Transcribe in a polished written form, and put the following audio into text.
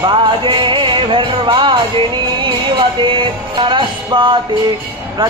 वाजेभिर्वाजिनीवते Saraswati.